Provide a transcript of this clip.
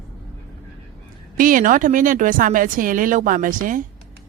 ပြီးရင်တော့ထမင်းနဲ့တွဲစားမယ့်အချဉ်ရည်လေးလုပ်ပါမယ်ရှင်။